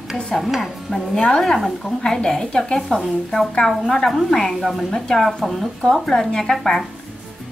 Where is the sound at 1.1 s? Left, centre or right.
Left.